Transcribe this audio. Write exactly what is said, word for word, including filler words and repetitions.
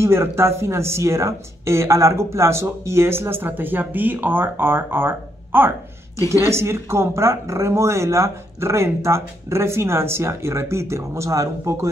Libertad financiera eh, a largo plazo, y es la estrategia B R R R R, que quiere decir compra, remodela, renta, refinancia y repite. Vamos a dar un poco de